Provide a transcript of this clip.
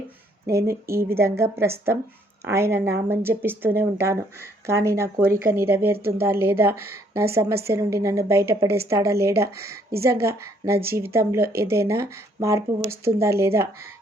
నేను ఈ విధంగా ప్రస్తుతం ఆయన నామం జపిస్తూనే ఉంటాను. కానీ నా కోరిక నెరవేరుతుందా లేదా, నా సమస్య నుండి నన్ను బయటపడేస్తాడా లేడా, నిజంగా నా జీవితంలో ఏదైనా మార్పు వస్తుందా లేదా?